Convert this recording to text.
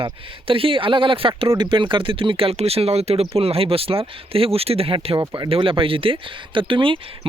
तर ही अलग अलग फॅक्टरवर डिपेंड करते. तुम्ही कॅल्क्युलेशन लावलं तेवढं पोल नाही बसणार. तर हे गोष्टी ध्यानात ठेवल्या पाहिजे ते. तर तुम्ही.